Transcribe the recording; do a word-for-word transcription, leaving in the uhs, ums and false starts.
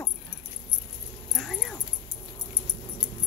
I know.